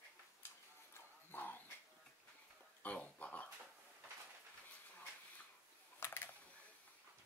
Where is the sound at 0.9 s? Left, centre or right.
Left.